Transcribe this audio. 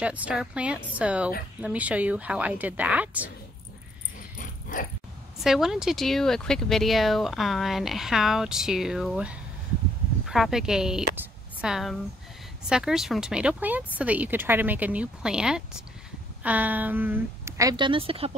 Jetstar plant, so let me show you how I did that. So I wanted to do a quick video on how to propagate some suckers from tomato plants so that you could try to make a new plant. I've done this a couple